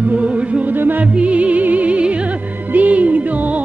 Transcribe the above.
Beau jour de ma vie, ding dong.